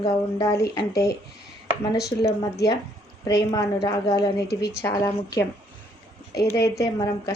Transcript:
ఉండాలి అంటే మనుషుల మధ్య ప్రేమ అనురాగాలు అనేటివి చాలా ముఖ్యం. ఏదైతే మనం.